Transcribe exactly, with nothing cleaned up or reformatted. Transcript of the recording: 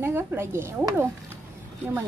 Nó rất là dẻo luôn. Nhưng mà.